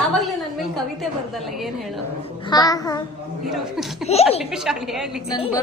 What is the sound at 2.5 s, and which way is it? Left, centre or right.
Speech, centre.